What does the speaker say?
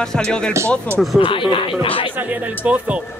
Salió del pozo. Ay, ay, ay, salió del pozo.